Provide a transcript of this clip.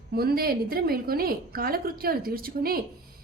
ముందే నిద్ర మేల్కొని కాలకృత్యాలు తీర్చుకుని.